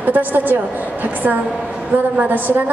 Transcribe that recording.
私たちをたくさんまだまだ知らない。